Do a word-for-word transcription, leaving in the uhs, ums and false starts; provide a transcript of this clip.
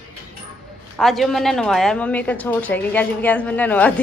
आज जो मैंने नवाया, मम्मी का छोट है क्योंकि आज ज्ञान मैंने नवा।